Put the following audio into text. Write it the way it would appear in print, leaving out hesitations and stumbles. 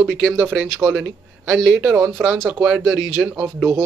Became the French colony, and later on France acquired the region of Dahomey.